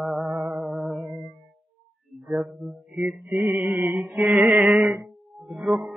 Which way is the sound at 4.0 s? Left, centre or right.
Centre.